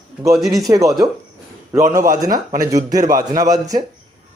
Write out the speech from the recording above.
গজিরিছে গজ, রণবাজনা মানে যুদ্ধের বাজনা বাজছে।